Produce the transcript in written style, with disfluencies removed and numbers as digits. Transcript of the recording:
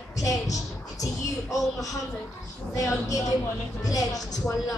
Pledge to you, O Muhammad, they are giving pledge to Allah.